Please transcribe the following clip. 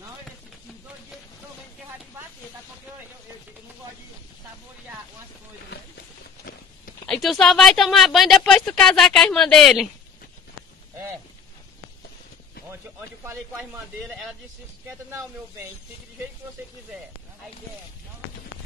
Não, esses 2 dias tô vendo que vai me bater, tá? Porque eu não gosto de saborear umas coisas, né? Aí tu só vai tomar banho depois tu casar com a irmã dele. É. Ontem eu falei com a irmã dele, ela disse, esquenta não, meu bem, fique do jeito que você quiser. Aí dentro.